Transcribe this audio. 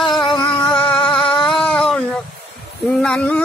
నన్ను.